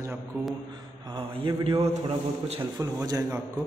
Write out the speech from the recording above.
आज आपको ये वीडियो थोड़ा बहुत कुछ हेल्पफुल हो जाएगा आपको।